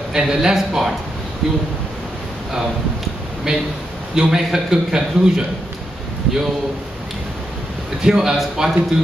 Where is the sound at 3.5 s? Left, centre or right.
Centre.